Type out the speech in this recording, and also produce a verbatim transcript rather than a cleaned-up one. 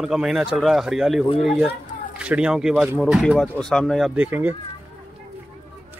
का महीना चल रहा है, हरियाली हो ही रही है, चिड़ियाओं की आवाज़, मोरों की आवाज़। और सामने आप देखेंगे।